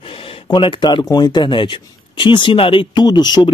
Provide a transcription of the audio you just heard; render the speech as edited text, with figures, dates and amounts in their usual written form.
conectado com a internet. Te ensinarei tudo sobre